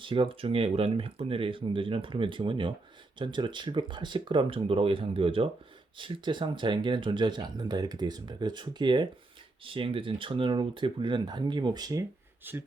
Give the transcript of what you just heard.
시각 중에 우라늄 핵분열에 생성되는 프로메튬은요, 전체로 780g 정도라고 예상되어져 실제상 자연계는 존재하지 않는다 이렇게 되어 있습니다. 그래서 초기에 시행되진 천연으로부터의 분리는 남김없이 실패.